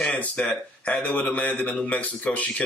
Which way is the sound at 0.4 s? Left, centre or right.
Left.